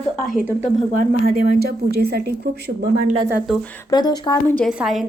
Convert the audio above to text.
जो आहे तर तो भगवान महादेवांच्या पूजेसाठी खूप शुभ मानला जातो. प्रदोष काळ म्हणजे सायंकाळ.